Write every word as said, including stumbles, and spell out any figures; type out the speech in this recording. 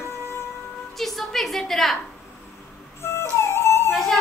ཅི སོ པེག ཟེར ཏེ ར། ང ཞ།